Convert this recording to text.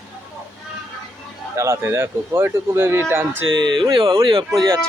টালাতে দেখো কয়টুকু বেবি টানছে, উড়ি বাবা, উড়ি বাবা, পড়ে যাচ্ছে।